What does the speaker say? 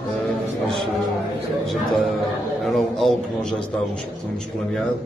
Mas era algo que nós já tínhamos planeado.